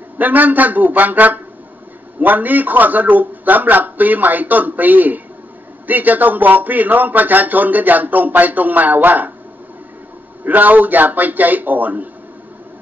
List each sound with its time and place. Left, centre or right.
0.2 s speech: right
10.4 s speech: right